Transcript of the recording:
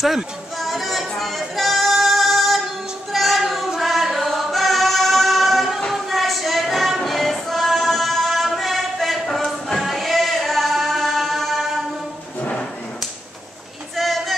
Otvárajte bránu, bránu maľovanú, naj še nám nezláme perko z majeránu. Ideme.